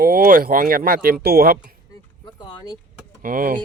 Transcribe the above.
อ้ยของงัดมาเต็มตู้ครับ มะกอนี่ อ๋อ